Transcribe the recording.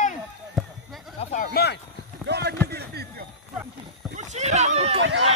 Mine. Don't make me beat you.